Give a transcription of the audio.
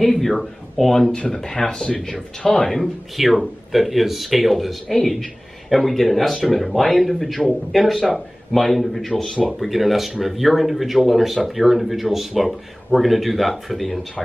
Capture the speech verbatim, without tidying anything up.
Behavior onto the passage of time, here that is scaled as age, and we get an estimate of my individual intercept, my individual slope. We get an estimate of your individual intercept, your individual slope. We're going to do that for the entire